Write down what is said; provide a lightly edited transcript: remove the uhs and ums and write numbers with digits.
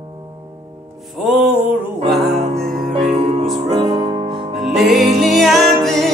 For a while there it was rough, but lately I've been.